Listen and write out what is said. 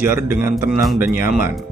Dengan tenang dan nyaman.